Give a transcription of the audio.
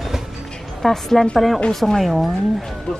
Taslan pala yung uso ngayon.